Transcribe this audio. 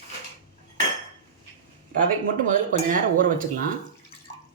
ரவைக்கு மட்டும் முதல்ல கொஞ்சம் நேரம் ஊற வச்சுக்கலாம்.